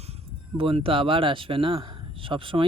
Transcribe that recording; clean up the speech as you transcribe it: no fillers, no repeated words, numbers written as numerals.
বোন তো আবার আসবে না, সবসময়।